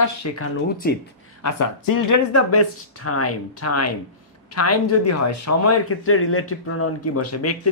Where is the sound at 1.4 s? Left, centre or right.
Left.